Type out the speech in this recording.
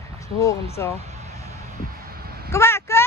Ze horen het al. Kom maar, kom!